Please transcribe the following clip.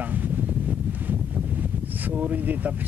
سورج دی تپش۔